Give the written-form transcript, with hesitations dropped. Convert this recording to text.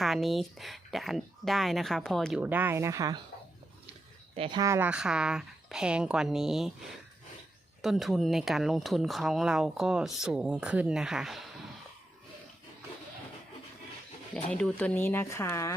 คานี้ ได้นะคะ พออยู่ได้นะคะ แต่ถ้าราคาแพงกว่านี้ ต้นทุนในการลงทุนของเราก็สูงขึ้นนะคะ เดี๋ยวให้ดูตัวนี้นะคะ